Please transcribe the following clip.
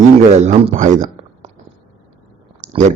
மீன்கள் எல்லாம் பாய்தான்.